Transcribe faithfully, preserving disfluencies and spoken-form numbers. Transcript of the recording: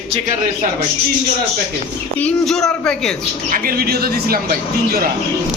Checker racer ভাই, তিন জোড়ার প্যাকেজ। তিন জোড়ার প্যাকেজ। আগের ভিডিওতে দিছিলাম ভাই তিন জোড়া।